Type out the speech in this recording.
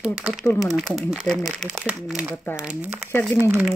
Putol-putol man akong internet. Gusto ng bataan eh. Siya gini.